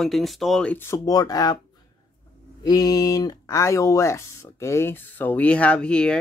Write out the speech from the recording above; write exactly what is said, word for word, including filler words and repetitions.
To install its support app in iOS. Okay, so we have here.